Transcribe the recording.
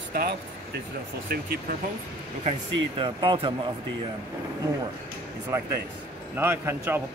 Stop. This is for safety purpose. You can see the bottom of the mower is like this. Now I can drop.